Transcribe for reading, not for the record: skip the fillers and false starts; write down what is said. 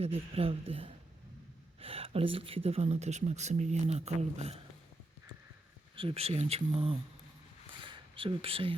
Świadek prawdy. Ale zlikwidowano też Maksymiliana Kolbe, żeby przejąć.